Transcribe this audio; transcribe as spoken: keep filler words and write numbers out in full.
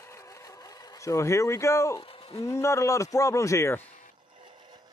So here we go. Not a lot of problems here.